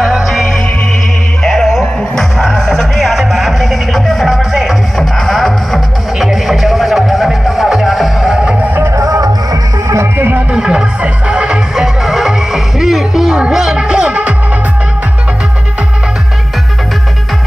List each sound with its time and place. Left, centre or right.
0.0 s music: centre
4.9 s music: centre
8.7 s music: right
10.5 s music: centre
11.7 s music: centre; by 14.3 s right